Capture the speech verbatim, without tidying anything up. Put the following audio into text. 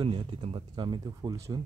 Ya, di tempat kami itu full sun.